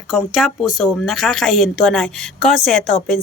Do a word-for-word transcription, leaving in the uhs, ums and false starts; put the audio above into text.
ของเจ้าปู่โสมนะคะ ใครเห็นตัวไหนก็แชร์ต่อเป็น